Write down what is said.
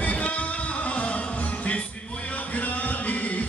Ti si moja granica.